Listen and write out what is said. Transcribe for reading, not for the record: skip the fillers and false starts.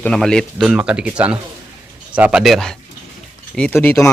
Ito na maliit, doon makadikit sa ano, sa pader. Ito dito mga